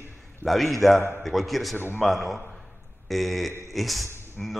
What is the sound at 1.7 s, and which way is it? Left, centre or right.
Speech, left.